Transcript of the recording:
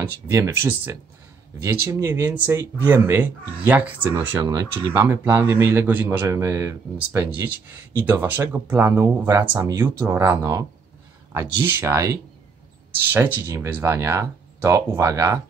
Wiemy wszyscy. Wiecie mniej więcej, wiemy, jak chcemy osiągnąć, czyli mamy plan, wiemy, ile godzin możemy spędzić i do waszego planu wracam jutro rano, a dzisiaj, trzeci dzień wyzwania, to uwaga,